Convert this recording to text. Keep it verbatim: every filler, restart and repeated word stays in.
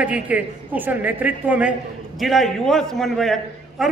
जी के कुशल नेतृत्व में जिला युवा समन्वयक।